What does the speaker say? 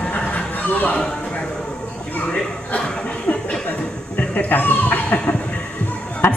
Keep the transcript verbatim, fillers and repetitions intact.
Ndredeg aku.